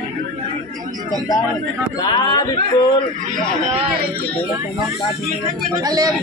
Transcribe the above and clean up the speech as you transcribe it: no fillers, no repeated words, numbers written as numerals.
का बिल्कुल।